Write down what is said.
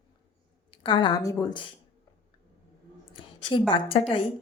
কারা আমি বলছি। সেই বাচ্চাটাই।